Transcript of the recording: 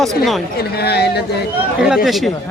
মনে হয়। হ্যাঁ, এগুলা দেশি।